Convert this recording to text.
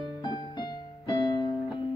(no speech)